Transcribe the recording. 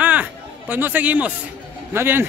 Ah, pues no seguimos. Más bien.